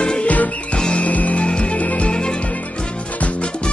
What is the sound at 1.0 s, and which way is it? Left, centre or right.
Music, left.